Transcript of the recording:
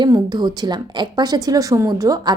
মুগ্ধ হচ্ছিলাম। এক পাশে ছিল সমুদ্র আর